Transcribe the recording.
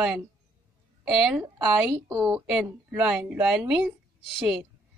Lion, L-I-O-N, lion, lion means sher.